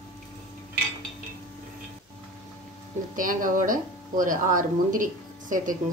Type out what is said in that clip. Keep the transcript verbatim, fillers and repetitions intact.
இந்த தேங்காவோட ஒரு ஆறு முந்திரி சேர்த்துக்குங்க.